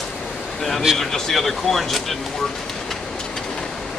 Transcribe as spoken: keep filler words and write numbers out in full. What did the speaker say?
And these are just the other corns that didn't work.